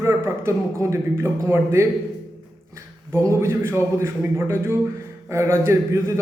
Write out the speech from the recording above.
প্রাক্তন মুখ্যমন্ত্রী বিপ্লব কুমার দেব, বঙ্গ বিজেপি সভাপতি শমীক ভট্টাচার্য, রাজ্যের বিরোধী।